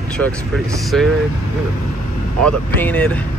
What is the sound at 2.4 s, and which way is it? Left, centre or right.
Speech, centre.